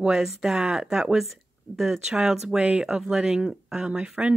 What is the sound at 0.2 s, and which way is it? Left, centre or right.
Speech, centre.